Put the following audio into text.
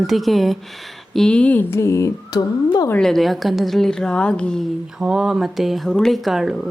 ಹೆಲ್ತಿಗೆ ಈ ಇಡ್ಲಿ ತುಂಬ ಒಳ್ಳೆಯದು. ಯಾಕಂದರೆ ಅದರಲ್ಲಿ ರಾಗಿ ಮತ್ತು ಹುರುಳಿಕಾಳು.